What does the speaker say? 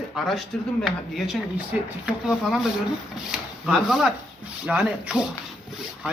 Araştırdım ben. Geçen işte TikTok'ta da falan da gördüm. Kargalar yani çok.